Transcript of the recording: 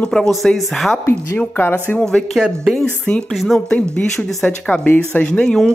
Para vocês rapidinho, cara, vocês vão ver que é bem simples, não tem bicho de sete cabeças nenhum.